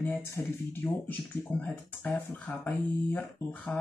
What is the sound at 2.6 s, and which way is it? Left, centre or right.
Speech, left.